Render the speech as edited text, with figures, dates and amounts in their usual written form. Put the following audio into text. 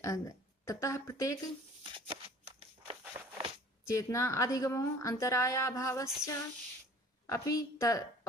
ततः प्रत्येक चेतना अधिगमो अंतरायाभावस्य अपि।